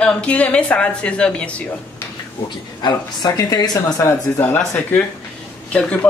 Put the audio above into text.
Ki renmen salad César, bien sûr. Ok. Alò, sa ki enteresan nan salad César la, se ke kèlke pa.